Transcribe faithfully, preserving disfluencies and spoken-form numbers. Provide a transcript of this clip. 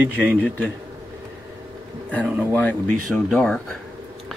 Change it to, I don't know why it would be so dark.